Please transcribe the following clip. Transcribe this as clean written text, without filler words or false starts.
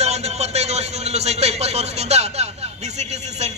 ಒಂದು 25 ವರ್ಷದಿಂದಲೂ ಸಹಿತ, 20 ವರ್ಷದಿಂದ BCTC.